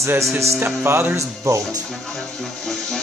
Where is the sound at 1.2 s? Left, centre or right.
Right.